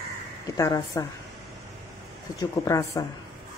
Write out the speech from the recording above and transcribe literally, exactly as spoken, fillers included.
Kita rasa secukup rasa.